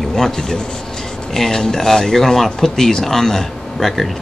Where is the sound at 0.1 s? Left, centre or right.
Centre.